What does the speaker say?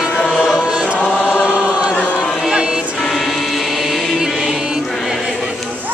Dawn of redeeming grace.